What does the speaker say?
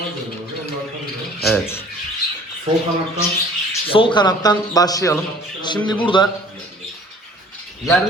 Evet. Sol kanattan. Sol kanattan başlayalım. Şimdi burada yerli